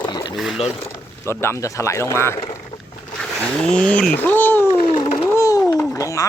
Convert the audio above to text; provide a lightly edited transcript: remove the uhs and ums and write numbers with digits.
นี่ดูรถดำจะถลายลงมา อูนฮู้ฮู้ลงน้